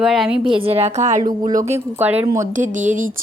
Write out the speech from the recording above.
এবার আমি ভেজে রাখা আলুগুলোকে কুকারের মধ্যে দিয়ে দিচ্ছি।